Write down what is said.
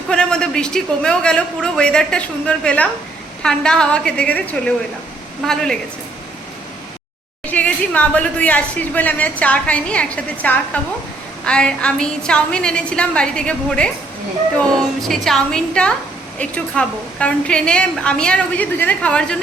কিছুক্ষণের মধ্যে বৃষ্টি কমেও গেল, পুরো ওয়েদারটা সুন্দর পেলাম, ঠান্ডা হাওয়া খেতে খেতে চলেও এলাম, ভালো লেগেছে। এসে গেছি, মা বলো তুই আসছিস বলে আমি আর চা খাইনি, একসাথে চা খাবো। আর আমি চাউমিন এনেছিলাম বাড়ি থেকে ভরে, তো সেই চাউমিনটা একটু খাবো, কারণ ট্রেনে আমি আর অভিজিৎ দুজনে খাওয়ার জন্য।